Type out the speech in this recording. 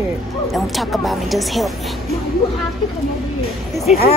Don't talk about me, just help me. No, you have to come over here.